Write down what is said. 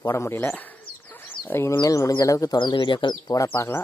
போட முடியல. இனிமேல் முடிஞ்ச அளவுக்கு தொடர்ந்து வீடியோக்கள் போட பார்க்கலாம்.